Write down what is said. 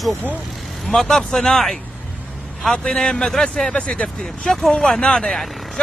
شوفوا مطب صناعي حاطينه يم مدرسه بس يدفتهم، شكو هو هنا يعني.